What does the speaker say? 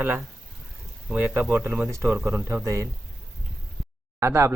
झाला, मग एका बॉटलमध्ये स्टोअर करून ठेवता येईल. आता.